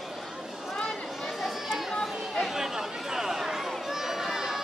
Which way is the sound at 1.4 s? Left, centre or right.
Centre.